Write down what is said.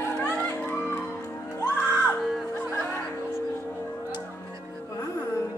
Wow.